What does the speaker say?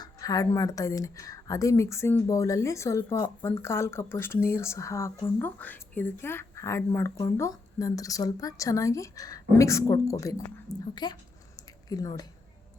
Add ಮಾಡ್ತಾಯಿದ್ದೀನಿ. ಅದೇ mixing ಬೌಲಲ್ಲಿ ಸ್ವಲ್ಪ ಒಂದು ಕಾಲು ಕಪ್ಪಷ್ಟು ನೀರು ಸಹ ಹಾಕ್ಕೊಂಡು ಇದಕ್ಕೆ ಆ್ಯಡ್ ಮಾಡಿಕೊಂಡು ನಂತರ ಸ್ವಲ್ಪ ಚೆನ್ನಾಗಿ ಮಿಕ್ಸ್ ಕೊಟ್ಕೋಬೇಕು. ಓಕೆ, ಇಲ್ಲಿ ನೋಡಿ.